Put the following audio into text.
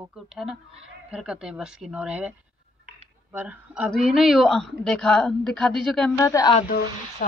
के उठे ना, फिर कते बस की नो रहे। पर अभी ना यो दिखा दीजिए कैमरा ते आधो।